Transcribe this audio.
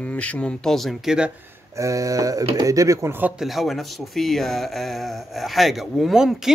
مش منتظم كده. ده بيكون خط الهواء نفسه فيه حاجة، وممكن.